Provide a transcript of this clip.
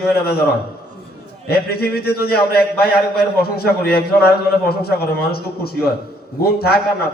হয় না বেজার হয়? এই পৃথিবীতে যদি আমরা এক ভাই আরেক ভাইয়ের প্রশংসা করি, একজন আরেকজনের প্রশংসা করে, মানুষ খুব খুশি হয়, গুণ থাক আর না।